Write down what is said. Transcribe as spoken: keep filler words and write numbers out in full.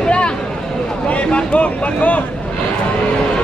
Bagong, bagong.